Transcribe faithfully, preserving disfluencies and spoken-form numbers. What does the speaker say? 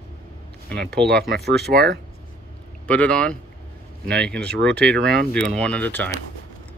And I pulled off my first wire, put it on. Now you can just rotate around, doing one at a time.